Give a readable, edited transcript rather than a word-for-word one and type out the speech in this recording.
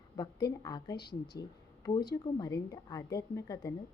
భక్తిని ఆకర్షించి పూజకు మరింత ఆధ్యాత్మికతను.